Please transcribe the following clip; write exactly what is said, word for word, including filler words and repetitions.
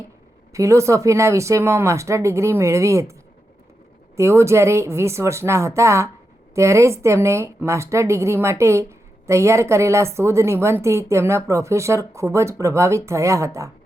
ફિલોસોફીના વિષયમાં master degree મેળવી હતી. તેઓ જ્યારે વીસ વર્ષના હતા ત્યારે જ તેમને માસ્ટર ડિગ્રી માટે તૈયાર કરેલા શોધ નિબંધથી તેમના પ્રોફેસર ખૂબ જ પ્રભાવિત થયા હતા.